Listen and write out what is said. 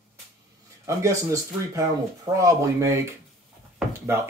I'm guessing this 3-pound will probably make about